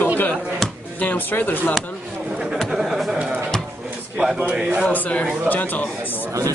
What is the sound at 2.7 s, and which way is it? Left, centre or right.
Speech, centre.